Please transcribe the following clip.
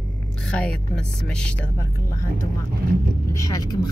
خيط من السما الشتا تبارك الله. هانتوما الحال كم.